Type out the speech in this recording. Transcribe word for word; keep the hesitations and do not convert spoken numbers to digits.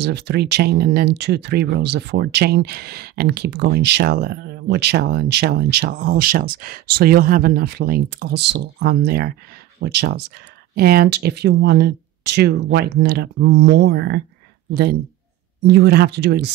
Of three chain and then two, three rows of four chain, and keep going shell uh, with shell and shell and shell, all shells. So you'll have enough length also on there with shells. And if you wanted to widen it up more, then you would have to do